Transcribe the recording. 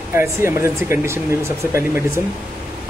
ऐसी emergency condition में भी सबसे पहली मेडिसिन।